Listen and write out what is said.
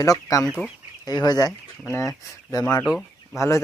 লওক কামটো হেৰি হৈ যায়, মানে বেমাৰটো ভাল হৈ যায়।